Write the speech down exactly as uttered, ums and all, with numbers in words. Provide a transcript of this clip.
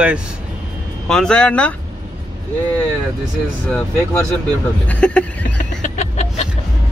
Guys, कौन सा है अन्ना? ये this is fake version B M W.